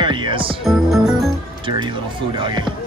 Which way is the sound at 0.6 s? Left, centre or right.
Centre.